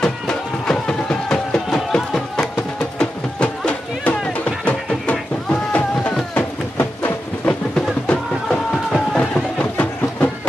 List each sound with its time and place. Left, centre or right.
0.0 s music: centre
5.5 s a sound: left
9.3 s music: left